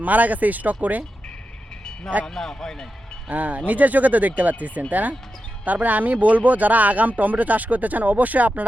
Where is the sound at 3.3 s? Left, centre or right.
Right.